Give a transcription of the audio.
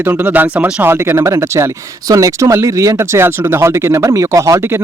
ఉంటుందో దానికి సంబంధించిన hall ticket number enter చేయాలి. సో నెక్స్ట్ మళ్ళీ రీ ఎంటర్ చేయాల్సి ఉంటుంది hall ticket number. మీ యొక్క హాల్ టికెట్.